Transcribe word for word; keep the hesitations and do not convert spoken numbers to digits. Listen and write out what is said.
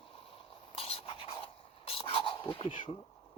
Поки що.